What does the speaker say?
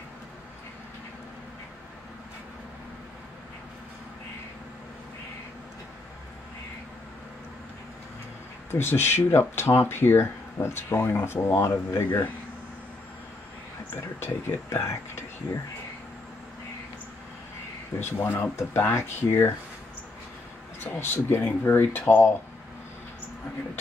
There's a shoot up top here that's growing with a lot of vigor. I better take it back to here. There's one out the back here that's also getting very tall. I'm going to